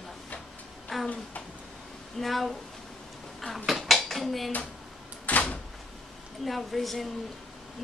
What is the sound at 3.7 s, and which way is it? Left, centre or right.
Dishes, centre.